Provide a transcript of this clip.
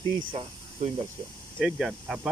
Garantiza tu inversión. Edgar, aparte